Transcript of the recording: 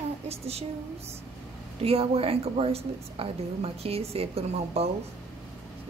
It's the shoes. Do y'all wear ankle bracelets? I do. My kids said put them on both.